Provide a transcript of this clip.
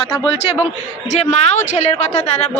কথা বলছে এবং যে মা ও ছেলের কথা তারা।